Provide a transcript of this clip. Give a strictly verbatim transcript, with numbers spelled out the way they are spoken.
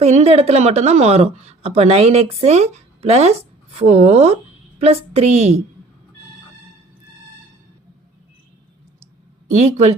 இப்போ இந்த இடத்துல மட்டும்தான் மாறும். அப்போ nine x plus four plus three equal.